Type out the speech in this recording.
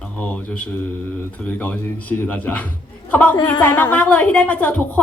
然后就是特别高兴，谢谢大家。 เขาบอกดีใจมาก ๆ เลยที่ได้มาเจอทุกคน。